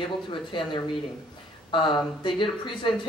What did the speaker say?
Able to attend their meeting. They did a presentation.